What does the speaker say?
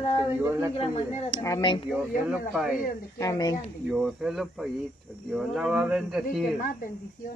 Que Dios la cuide. Amén. Dios se lo pague. Amén. Dios se lo pague. Dios la va a bendecir.